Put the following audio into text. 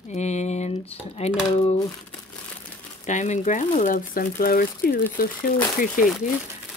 And I know Diamond Grandma loves sunflowers too, so she'll appreciate these.